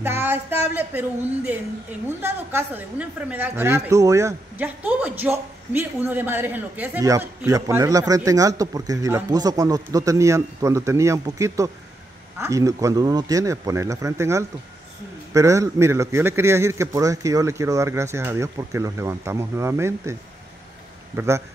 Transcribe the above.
Está estable, pero en un dado caso de una enfermedad grave. Ahí estuvo ya. Ya estuvo yo. Mire, uno de madres enloquece. Y a poner la frente en alto, porque si la puso cuando no tenía, cuando tenía un poquito, y cuando uno no tiene, poner la frente en alto. Sí. Pero es, mire, lo que yo le quería decir, que por eso es que yo le quiero dar gracias a Dios, porque los levantamos nuevamente, ¿verdad?